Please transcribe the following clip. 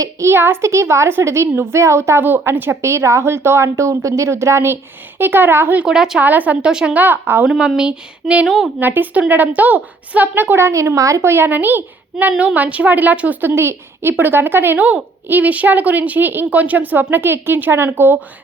ఈ ఆస్తికి వారసుడివి నువ్వే అవుతావు అని చెప్పి రాహుల్తో అంటూ ఉంటుంది రుద్రాణి. ఇక రాహుల్ కూడా చాలా సంతోషంగా, అవును మమ్మీ, నేను నటిస్తుండడంతో స్వప్న కూడా నేను మారిపోయానని నన్ను మంచివాడిలా చూస్తుంది. ఇప్పుడు గనక నేను ఈ విషయాల గురించి ఇంకొంచెం స్వప్నకి ఎక్కించాననుకో,